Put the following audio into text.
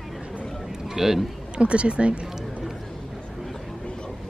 Good. What's it taste like?